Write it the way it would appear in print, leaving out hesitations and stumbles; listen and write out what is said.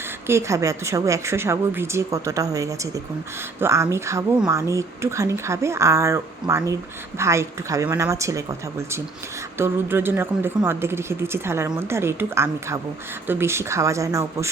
কে খাবে এত সাবু? 100 সাবু ভিজিয়ে কতটা হয়ে গেছে দেখুন। তো আমি খাবো, মানি একটুখানি খাবে, আর মানির ভাই একটু খাবে, মানে আমার ছেলের কথা বলছি। তো রুদ্রর জন্য এরকম দেখুন অর্ধেক রেখে দিচ্ছি থালার মধ্যে, আর এইটুক আমি খাবো। তো বেশি খাওয়া যায় না উপোস।